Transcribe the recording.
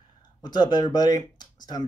What's up, everybody? It's time.